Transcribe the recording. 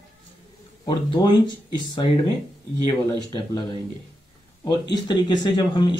और 2 इंच इस साइड में ये वाला स्टेप लगाएंगे। और इस तरीके से जब हम